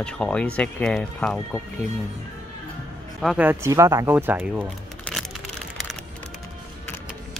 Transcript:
彩色嘅爆谷添啊！哇！佢有紙包蛋糕仔喎。